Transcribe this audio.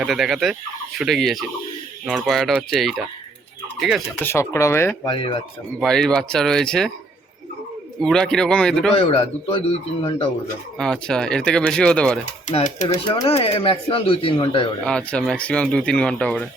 দেখাতে দেখাতে ছুটে গিয়েছিল। নরপায়রাটা হচ্ছে এইটা, ঠিক আছে? তো শখ করা হয়ে বাড়ির বাচ্চা। বাড়ির বাচ্চা রয়েছে। উড়া কিরকম এই দুটো? দুটোই ওড়া, দুটোই 2-3 ঘন্টা উড়বে। আচ্ছা, এর থেকে বেশি হতে পারে? না, এর থেকে বেশি হবে না, ম্যাক্সিমাম 2-3 ঘন্টায় ওড়ে। আচ্ছা, ম্যাক্সিমাম 2-3 ঘন্টা ওড়ে।